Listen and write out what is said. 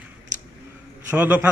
6 ଦଫା।